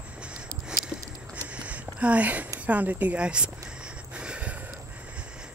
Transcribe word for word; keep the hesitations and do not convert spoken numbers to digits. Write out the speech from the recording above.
I found it, you guys.